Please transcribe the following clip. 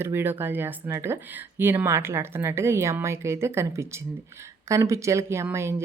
Video call చేస్తున్నట్టుగా ఈయన మాట్లాడుతున్నట్టుగా ఈ అమ్మాయికి అయితే కనిపించింది. కనిపించేళ్ళకి ఈ అమ్మాయి ఏం